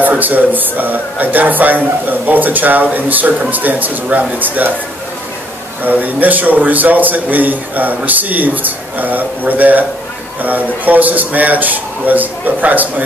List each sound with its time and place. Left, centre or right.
0.0 s a man's voice: right
5.9 s a man's voice: right